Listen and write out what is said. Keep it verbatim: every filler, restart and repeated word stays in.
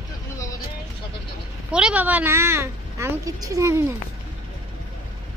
ওরে বাবা না, আমি কিচ্ছু জানি না।